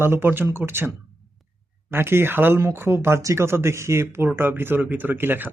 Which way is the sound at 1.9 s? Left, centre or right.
Right.